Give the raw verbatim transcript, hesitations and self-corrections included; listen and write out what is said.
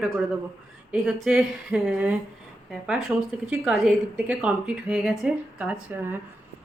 করে দেবো। এই হচ্ছে ব্যাপার। সমস্ত কিছু কাজ এই দিক থেকে কমপ্লিট হয়ে গেছে কাজ।